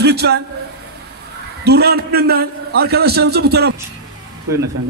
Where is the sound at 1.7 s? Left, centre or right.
Right.